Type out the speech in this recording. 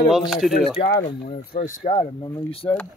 Loves to do. When I first got him, remember you said?